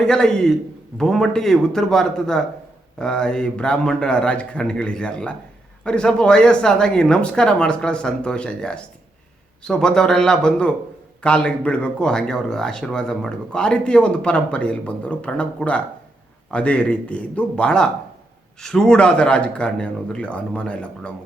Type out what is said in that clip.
ಅವರಿಗೆಲ್ಲ ಈ ಬಹುಮಟ್ಟಿಗೆ ಈ ಉತ್ತರ ಭಾರತದ ಈ ಬ್ರಾಹ್ಮಣರ ರಾಜಕಾರಣಿಗಳಿದಾರಲ್ಲ, ಅವ್ರಿಗೆ ಸ್ವಲ್ಪ ವಯಸ್ಸಾದಾಗ ಈ ನಮಸ್ಕಾರ ಮಾಡಿಸ್ಕೊಳ್ಳೋದು ಸಂತೋಷ ಜಾಸ್ತಿ. ಸೊ ಬಂದವರೆಲ್ಲ ಬಂದು ಕಾಲಿಗೆ ಬೀಳಬೇಕು, ಹಾಗೆ ಅವ್ರಿಗೆ ಆಶೀರ್ವಾದ ಮಾಡಬೇಕು. ಆ ರೀತಿಯ ಒಂದು ಪರಂಪರೆಯಲ್ಲಿ ಬಂದವರು. ಪ್ರಣಬ್ ಕೂಡ ಅದೇ ರೀತಿ ಇದ್ದು ಭಾಳ ಶ್ರೂಡಾದ ರಾಜಕಾರಣಿ ಅನ್ನೋದ್ರಲ್ಲಿ ಅನುಮಾನ ಇಲ್ಲ ಪ್ರಣಬ್.